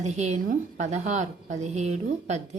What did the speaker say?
15, 16, 17, 18.